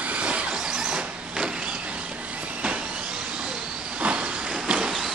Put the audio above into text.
(no speech)